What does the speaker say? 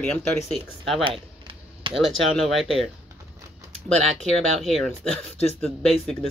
I'm 36. All right. I'll let y'all know right there. But I care about hair and stuff. Just the basic.